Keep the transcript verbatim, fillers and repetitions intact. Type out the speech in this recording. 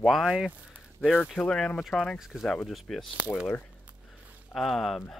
Why they are killer animatronics, because that would just be a spoiler. Um,